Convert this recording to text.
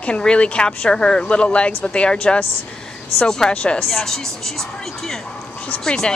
Can really capture her little legs, but they are just so precious. Yeah, she's pretty cute. She's pretty dang.